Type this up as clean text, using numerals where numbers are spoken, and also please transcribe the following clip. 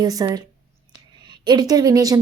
Sir. Editor Vinay.